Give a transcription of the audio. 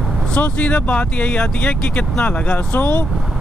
सो सीधे बात यही आती है कि कितना लगा। सो।